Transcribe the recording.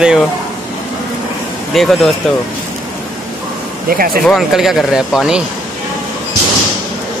रहे हो। देखो दोस्तों, देखा वो अंकल क्या कर रहे हैं, पानी।